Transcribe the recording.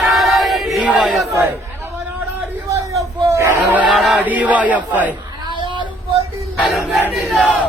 DYFI. DYFI. ആരായാലും വേണ്ടില്ല.